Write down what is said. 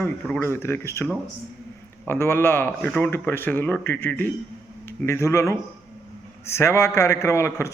ఇప్పుడు కూడా వ్యతిరేకిస్తున్నాం. అందువల్ల ఎటువంటి పరిస్థితుల్లో టీటీడీ నిధులను సేవా కార్యక్రమాల ఖర్చు.